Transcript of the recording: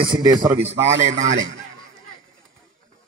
Service 4-4.